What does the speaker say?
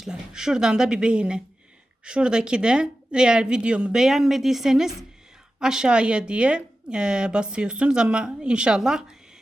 Şuradan da bir beğeni. Şuradaki de eğer videomu beğenmediyseniz aşağıya diye basıyorsunuz ama inşallah.